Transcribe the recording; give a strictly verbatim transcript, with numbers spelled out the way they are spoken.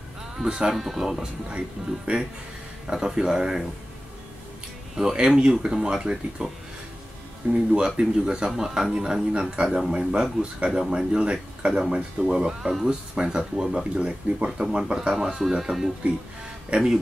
Besar untuk lolos, entah itu Juve atau Villarreal. Lalu M U ketemu Atletico. Ini dua tim juga sama angin-anginan, kadang main bagus, kadang main jelek, kadang main satu babak bagus, main satu babak jelek. Di pertemuan pertama sudah terbukti M U.